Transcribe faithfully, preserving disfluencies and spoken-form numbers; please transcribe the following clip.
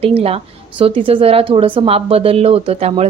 कटिंगला. So तिचं जरा थोडंसं माप बदललं होतं, त्यामुळे.